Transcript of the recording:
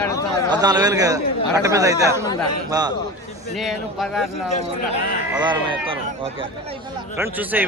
14,000కి కట్ట మీద అయితే. నేను 16. 16 చెప్తాను. ఓకే ఫ్రెండ్స్, చూస్తే.